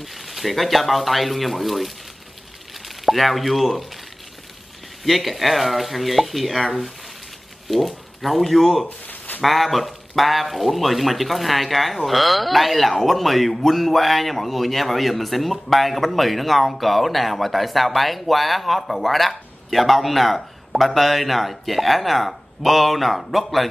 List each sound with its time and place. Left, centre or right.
0.0 s speech: centre
5.0 s speech: centre
8.8 s a sound: left
9.4 s speech: centre